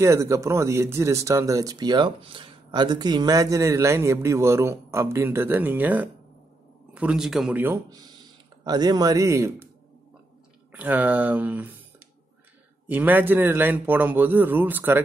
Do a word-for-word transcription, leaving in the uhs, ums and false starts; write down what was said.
அதுக்கப்புறம் அது edge rest on the ஹெச்பியா, அதுக்கு இமேஜினரி லைன் எப்படி வரும் அப்படின்றத நீங்கள் புரிஞ்சிக்க முடியும். அதே மாதிரி இமேஜினரி லைன் போடும்போது ரூல்ஸ் கரெக்ட்.